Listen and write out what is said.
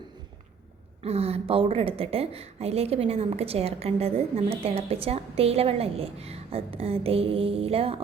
Powder എടുത്തിട്ട് അതിലേക്ക് പിന്നെ നമുക്ക് ചേർക്കേണ്ടത് നമ്മൾ തിളപ്പിച്ച തേയില വെള്ളമില്ലേ, അത് തേയില.